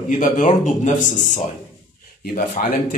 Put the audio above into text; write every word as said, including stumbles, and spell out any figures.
يبقى برضه بنفس ال sign، يبقى في علامة.